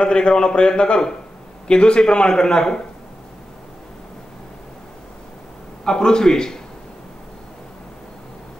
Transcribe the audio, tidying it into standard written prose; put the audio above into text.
ગણતરી કરવાનો પ્રયત્ન કરું. કીધું છે એ પ્રમાણે કરી નાખું. આ પૃથ્વી છે.